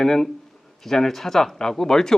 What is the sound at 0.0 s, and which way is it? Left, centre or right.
Speech, centre.